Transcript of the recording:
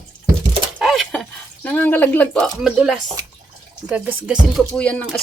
Ay, nangangalaglag po, madulas. Gagasgasin ko po yan ng